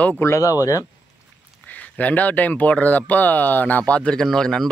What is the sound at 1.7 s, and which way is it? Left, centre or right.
Speech, left.